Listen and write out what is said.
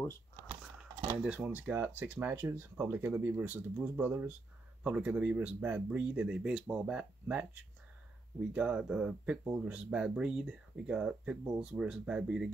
And this one's got 6 matches. Public Enemy versus the Bruise Brothers. Public Enemy versus Bad Breed in a baseball bat match. We got Pitbulls versus Bad Breed. We got Pitbulls versus Bad Breed.